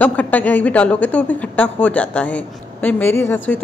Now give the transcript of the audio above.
कम खट्टा दही भी डालोगे तो वो भी खट्टा हो जाता है। भाई मेरी रसोई।